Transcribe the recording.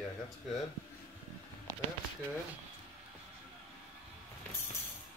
Yeah, that's good. That's good.